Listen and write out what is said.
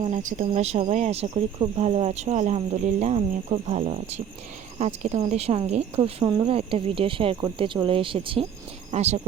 কেমন আছো তোমরা সবাই? আশা করি খুব ভালো আছো। আলহামদুলিল্লাহ, আমিও খুব ভালো আছি। আজকে তোমাদের সঙ্গে খুব সুন্দর একটা ভিডিও শেয়ার করতে চলে এসেছি। আশা করি।